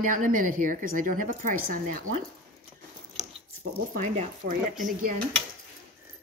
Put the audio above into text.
Out in a minute here because I don't have a price on that one. But we'll find out for you. And again,